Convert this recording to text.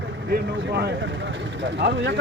29 65.